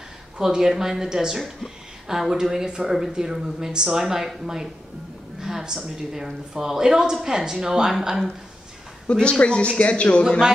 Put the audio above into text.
Called Yerma in the Desert. We're doing it for Urban Theater Movement, so I might have something to do there in the fall. It all depends, you know. I'm with this crazy schedule, you know.